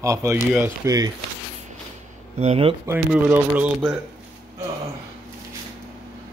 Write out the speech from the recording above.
Off of USB. And then let me move it over a little bit.